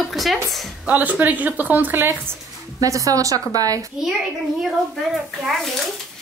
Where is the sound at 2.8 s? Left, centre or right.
Right.